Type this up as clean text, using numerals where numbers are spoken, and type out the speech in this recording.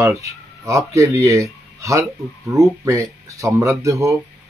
वर्ष आपके लिए हर रूप में समृद्ध हो।